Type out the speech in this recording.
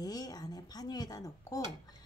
안에 판 위에다 놓고.